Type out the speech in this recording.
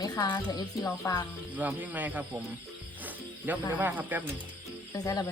ไหมคะเผื่อ FC เราฟัง ลองเพลงไหมครับผม เดี๋ยวมาครับแป๊บหนึ่ง ไปใช้ระ